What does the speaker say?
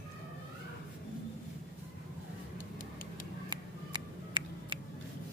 (no speech)